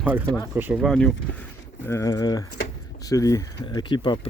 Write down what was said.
Pomaga nam w koszowaniu, czyli ekipa.